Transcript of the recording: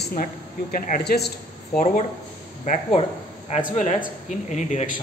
Nut you can adjust forward, backward as well as in any direction.